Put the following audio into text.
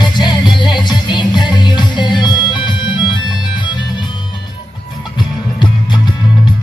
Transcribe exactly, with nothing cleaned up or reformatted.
നല്ല ചെമ്മീൻ കറിയുണ്ട്.